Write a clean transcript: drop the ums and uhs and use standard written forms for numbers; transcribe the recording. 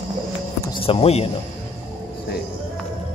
Está muy lleno. Sí.